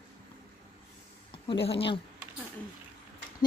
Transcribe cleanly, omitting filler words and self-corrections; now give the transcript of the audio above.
Udah kenyang.